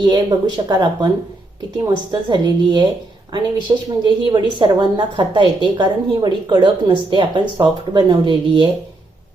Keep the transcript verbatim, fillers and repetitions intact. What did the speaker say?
आहे. बघू शकाल आपण किती मस्त झालेली आहे. आणि विशेष म्हणजे ही वडी सर्वांना खाता येते, कारण ही वडी कडक नसते, आपण सॉफ्ट बनवलेली आहे.